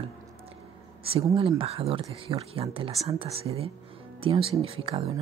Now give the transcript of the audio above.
Según el embajador de Georgia ante la Santa Sede, tiene un significado.